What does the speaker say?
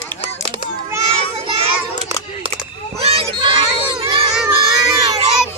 Razzle dazzle. Where's the